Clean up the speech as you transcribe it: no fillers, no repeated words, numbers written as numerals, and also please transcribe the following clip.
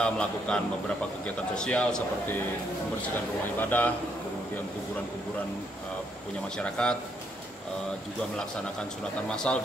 Melakukan beberapa kegiatan sosial seperti membersihkan rumah ibadah, kemudian kuburan-kuburan punya masyarakat, juga melaksanakan sunatan massal.